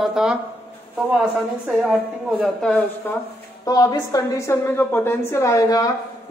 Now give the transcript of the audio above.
था तो वो आसानी से अर्थिंग हो जाता है उसका। तो अब इस कंडीशन में जो पोटेंशियल आएगा।